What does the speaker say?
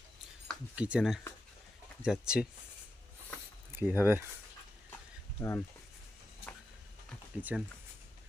কিচেনে যাচ্ছি কীভাবে কিচেন।